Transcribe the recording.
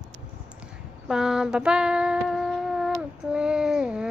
Bam, bam, bam.